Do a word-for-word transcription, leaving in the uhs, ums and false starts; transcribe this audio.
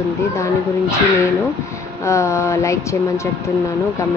దాని గురించి నేను లైక్ చేయమని చెప్తున్నాను.